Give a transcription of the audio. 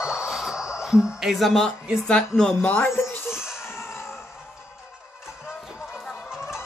Ey, sag mal, ist das normal?